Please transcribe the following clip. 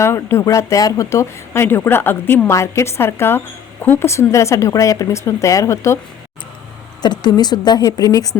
ढोकळा तयार होतो आणि ढोकळा अगदी मार्केटसारखा खूप सुंदर असा ढोकळा या प्रीमिक्समधून तयार होतो. तर तुम्हीसुद्धा हे प्रीमिक्स.